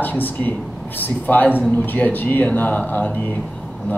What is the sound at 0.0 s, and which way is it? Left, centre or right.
A man's voice, left.